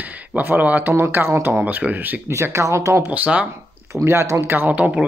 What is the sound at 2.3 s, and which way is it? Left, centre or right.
Speech, right.